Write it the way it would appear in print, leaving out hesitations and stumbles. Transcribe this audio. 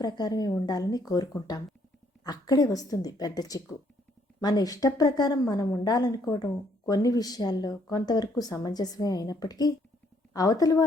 ప్రకారమే ఉండాలని కోరుకుంటాం. అక్కడే వస్తుంది పెద్ద చిక్కు. మన ఇష్ట ప్రకారం మనం ఉండాలనుకోవడం కొన్ని విషయాల్లో కొంతవరకు సమంజసమే అయినప్పటికీ అవతలి.